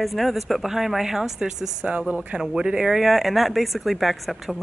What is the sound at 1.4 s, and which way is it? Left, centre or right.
Speech, right.